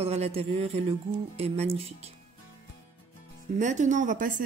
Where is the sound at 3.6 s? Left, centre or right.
Right.